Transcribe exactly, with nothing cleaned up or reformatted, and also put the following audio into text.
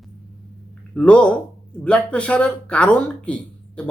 Low blood প্রেশারের কারণ কি?